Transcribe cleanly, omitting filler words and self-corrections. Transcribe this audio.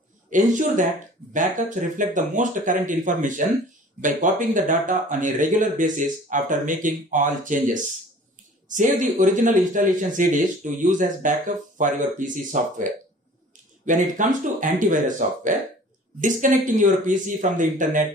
Ensure that backups reflect the most current information by copying the data on a regular basis after making all changes. Save the original installation CDs to use as backup for your PC software. When it comes to antivirus software, disconnecting your PC from the internet